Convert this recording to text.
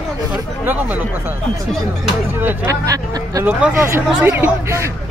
Luego me lo pasas. Me lo pasas, sí.